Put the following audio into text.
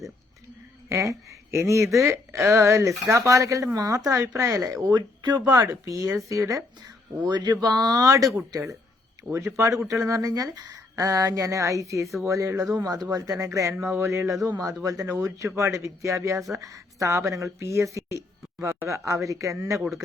ഇനി ഇത് ലസിത പാലക്കലിന്റെ മാത്രം അഭിപ്രായമല്ല, ഒരുപാട് PSCയുടെ ഒരുപാട് കുട്ടികൾ എന്ന് പറഞ്ഞു കഴിഞ്ഞാൽ ഞാൻ ICS പോലെയുള്ളതും അതുപോലെ തന്നെ ഗ്രാൻഡ്മ പോലെയുള്ളതും അതുപോലെ തന്നെ ഒരുപാട് വിദ്യാഭ്യാസ സ്ഥാപനങ്ങൾ PSC വക അവർക്ക് തന്നെ കൊടുക്കുന്ന.